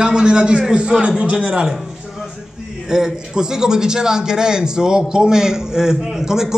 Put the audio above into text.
Nella discussione più generale. Così come diceva anche Renzo, come